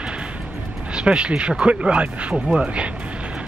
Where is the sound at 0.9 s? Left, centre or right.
Centre.